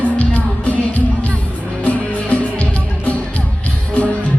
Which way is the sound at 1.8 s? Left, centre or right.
Left.